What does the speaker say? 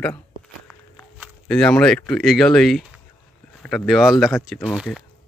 এই যে আমরা একটু এগোলেই একটা দেওয়াল দেখাচ্ছি তোমাকে।